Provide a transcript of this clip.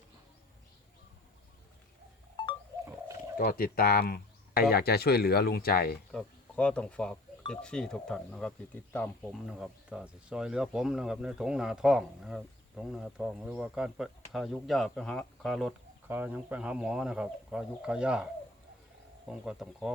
ก็ติดตามใครอยากจะช่วยเหลือลุงใจ ก็ขอต้องฝาก FC ทุกท่านนะครับที่ติดตามผมนะครับถ้าสิซอยเหลือผมนะครับในถงนาท่องนะครับถงนาทองหรือว่าการไปค่ายุกยาไปหาค่ารถค่าหยังไปหาหมอนะครับค่ายุกค่ายา ผมก็ต้องขอ